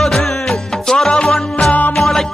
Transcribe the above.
சொர ஒன்னா.